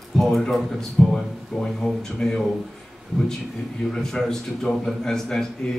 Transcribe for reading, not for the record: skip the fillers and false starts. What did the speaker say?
Paul Durcan's poem, Going Home to Mayo, which he refers to Dublin as that